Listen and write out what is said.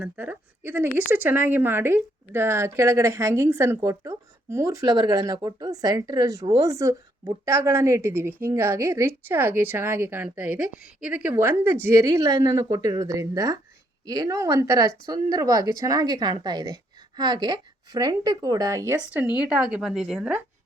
ನಂತರ ಇದನ್ನು ಇಷ್ಟು ಚೆನ್ನಾಗಿ ಮಾಡಿ ಕೆಳಗಡೆ ಹ್ಯಾಂಗಿಂಗ್ಸನ್ನು ಕೊಟ್ಟು, ಮೂರು ಫ್ಲವರ್ಗಳನ್ನು ಕೊಟ್ಟು, ಸೆಂಟ್ರ್ ರೋಸ್ ಬುಟ್ಟಗಳನ್ನು ಇಟ್ಟಿದ್ದೀವಿ. ಹೀಗಾಗಿ ರಿಚ್ ಆಗಿ ಚೆನ್ನಾಗಿ ಕಾಣ್ತಾ ಇದೆ. ಇದಕ್ಕೆ ಒಂದು ಜೆರಿ ಲೈನನ್ನು ಕೊಟ್ಟಿರೋದ್ರಿಂದ ಏನೋ ಒಂಥರ ಸುಂದರವಾಗಿ ಚೆನ್ನಾಗಿ ಕಾಣ್ತಾ ಇದೆ. ಹಾಗೆ ಫ್ರಂಟ್ ಕೂಡ ಎಷ್ಟು ನೀಟಾಗಿ ಬಂದಿದೆ ಅಂದರೆ.